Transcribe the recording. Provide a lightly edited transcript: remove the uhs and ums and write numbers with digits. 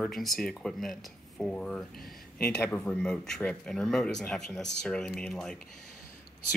Emergency equipment for any type of remote trip. And remote doesn't have to necessarily mean like